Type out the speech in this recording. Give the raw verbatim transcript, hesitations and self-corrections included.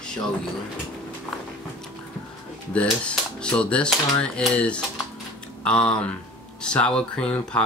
Show you this. So this one is um sour cream.